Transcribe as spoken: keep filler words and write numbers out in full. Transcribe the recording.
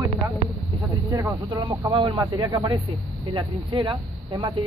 Esa trinchera, cuando nosotros la hemos cavado, el material que aparece en la trinchera es material.